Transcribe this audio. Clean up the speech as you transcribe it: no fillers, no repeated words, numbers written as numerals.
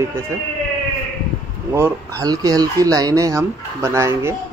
तरीके से, और हल्की हल्की लाइनें हम बनाएंगे।